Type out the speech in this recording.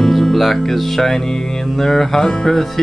Black as shiny, in their hot breath.